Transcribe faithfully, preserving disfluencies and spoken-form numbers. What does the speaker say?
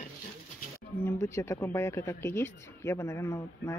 Не будь я такой боякой, как я есть, я бы, наверное, вот на